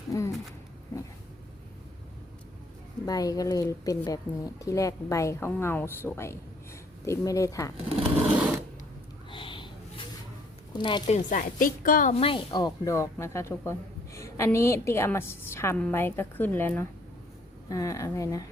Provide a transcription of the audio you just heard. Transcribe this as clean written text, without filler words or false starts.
เนี่ย ใบก็เลยเป็นแบบนี้ ที่แรกใบเขาเงาสวย ติ๊กไม่ได้ถ่าย คุณนายตื่นสายติ๊กก็ไม่ออกดอกนะคะทุกคน อันนี้ติ๊กเอามาชำไว้ก็ขึ้นแล้วเนาะ อะไรนะ